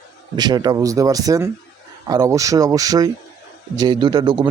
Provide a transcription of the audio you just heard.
বিষয়টা বুঝতে পারছেন। আর অবশ্যই অবশ্যই যে দুইটা ডকুমেন্ট।